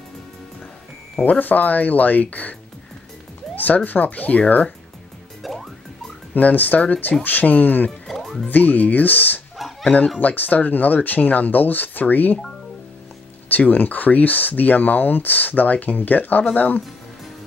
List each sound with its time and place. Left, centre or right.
1.4 s speech: left
3.5 s speech: left
5.4 s music: centre
6.3 s speech: left
8.1 s music: centre
8.5 s speech: left
9.6 s bow-wow: centre
10.2 s speech: left
13.5 s speech: left